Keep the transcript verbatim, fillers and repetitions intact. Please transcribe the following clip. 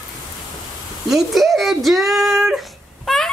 You did it, dude!